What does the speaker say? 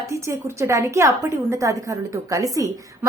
లబ్ధి చేకూర్చడానికి అప్పటి ఉన్నతాధికారులతో కలిసి.